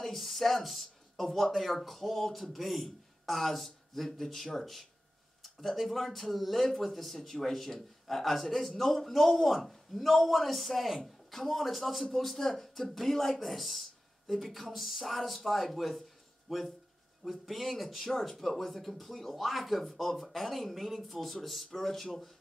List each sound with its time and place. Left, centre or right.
0.0 s speech: centre